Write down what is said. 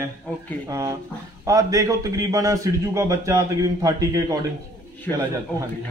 Okay. हाँ, देखो तकरीबन सिडजू का बच्चा तकरीबन 30 के अकॉर्डिंग चला जाता है।